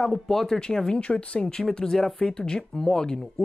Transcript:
Potter tinha 28 centímetros e era feito de mogno. O